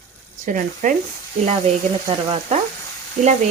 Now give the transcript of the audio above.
చూడండి ఫ్రెండ్స్, ఇలా వేగిన తర్వాత ఇలా.